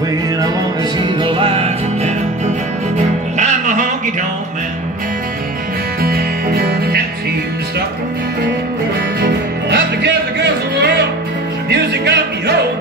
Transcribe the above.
When I want to see the lights of town, 'cause I'm a honky-tonk man. I can't seem to stop. I love to give the girls the world, the music of the old.